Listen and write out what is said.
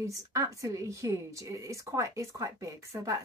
It's absolutely huge. It's quite big. So